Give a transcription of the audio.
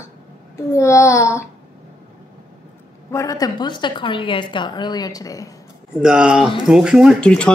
What about the booster card you guys got earlier today? The promotion one, three times.